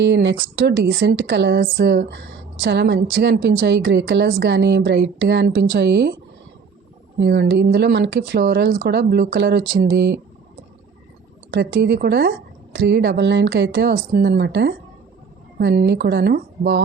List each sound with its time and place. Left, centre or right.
0.0 s speech: right
7.2 s speech: right
11.5 s speech: right